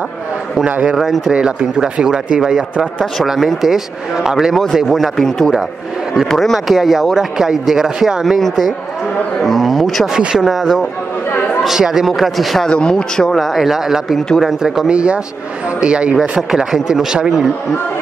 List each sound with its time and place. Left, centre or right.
0.9 s speech: centre
1.3 s speech: centre
5.1 s speech: centre
10.1 s speech: centre
12.6 s speech: centre
13.4 s speech: centre
14.9 s a man's voice: centre
16.2 s speech: centre